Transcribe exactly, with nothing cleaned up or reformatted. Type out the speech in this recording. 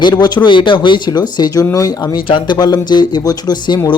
আগের বছরও এটা হয়েছিল, সেই জন্যই আমি জানতে পারলাম যে এবছরও সেম।